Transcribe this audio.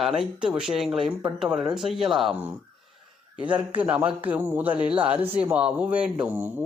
அனைத்து விஷயங்களையும் பெற்றவர்கள் செய்யலாம். இதற்கு நமக்கு முதலில் அரிசி மாவு வேண்டும்.